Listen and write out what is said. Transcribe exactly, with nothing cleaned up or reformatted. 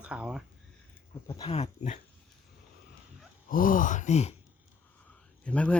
ขาวอะ วัดพระธาตุนะ โอ้นี่ เห็นไหมเพื่อน